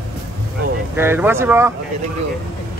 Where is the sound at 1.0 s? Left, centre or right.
Centre.